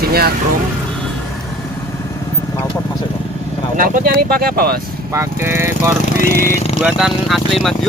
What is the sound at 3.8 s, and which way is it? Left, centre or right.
Speech, right.